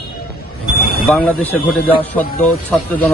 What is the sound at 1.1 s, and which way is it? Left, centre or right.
Speech, centre.